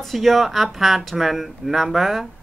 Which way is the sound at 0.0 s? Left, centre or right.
Centre.